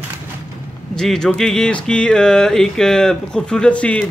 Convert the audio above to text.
जी, जो कि ये इसकी एक खूबसूरत सी।